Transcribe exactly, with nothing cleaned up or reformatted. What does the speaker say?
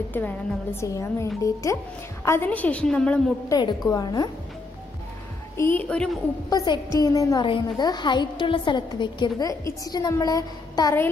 വേണം നമ്മൾ ചെയ്യാൻ വേണ്ടിയിട്ട്. അതിനുശേഷം നമ്മൾ മുട്ട എടുക്കുവാണ്. ഈ ഒരു ഉപ്പ് സെറ്റ് ചെയ്യുന്നതെന്ന് പറയുന്നത് ഹൈറ്റുള്ള സ്ഥലത്ത് വെക്കരുത്, ഇച്ചിരി നമ്മൾ തറയിൽ.